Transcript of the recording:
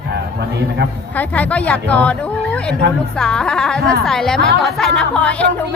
วันนี้นะครับ ใครๆก็อยากกอดอู้เอ็นดูลูกสาวลูกใส่แล้วแม่ขอใส่นะพลอยเอ็นดู